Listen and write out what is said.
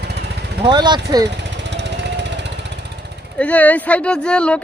ভয় লাগছে। এই যে এই সাইডের যে লোক।